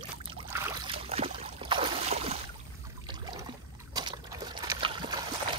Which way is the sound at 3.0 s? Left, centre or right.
Centre.